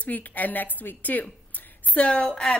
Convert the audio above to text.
Week and next week too. So